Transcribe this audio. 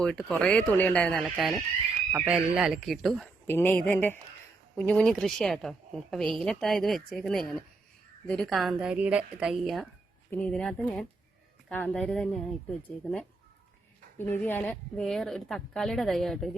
പോയിട്ട് കുറേ തുണി ഉണ്ടായിരുന്നു അലക്കാൻ. അപ്പോൾ എല്ലാം അലക്കിയിട്ടു. പിന്നെ ഇതെന്റെ കുഞ്ഞു കുഞ്ഞു കൃഷിയാട്ടോ. ഇപ്പം വെയിലത്താണ് ഇത് വെച്ചേക്കുന്നത് ഞാൻ. ഇതൊരു കാന്താരിയുടെ തയ്യാണ്. പിന്നെ ഇതിനകത്ത് ഞാൻ കാന്താരി തന്നെയാണ് ഇട്ട് വെച്ചേക്കുന്നത്. പിന്നെ ഇത് ഞാൻ വേറെ ഒരു തക്കാളിയുടെ തയ്യാട്ടോ. ഇത്.